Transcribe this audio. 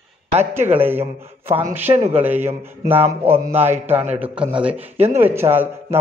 ഡാറ്റകളെയും ഫങ്ഷനുകളെയും നാം ഒന്നായിട്ടാണ് എടുക്കുന്നത്. എന്ന് വെച്ചാൽ.